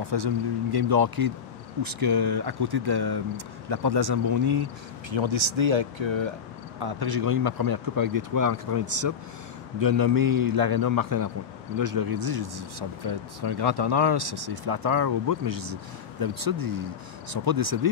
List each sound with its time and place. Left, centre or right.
0.1 s speech: right
5.1 s speech: right
6.8 s a man's voice: right